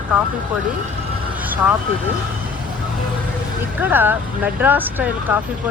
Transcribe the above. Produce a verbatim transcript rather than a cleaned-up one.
Coffee పొడి shop ఇది. ఇక్కడ మద్రాస్ స్టైల్ కాఫీ పొడి.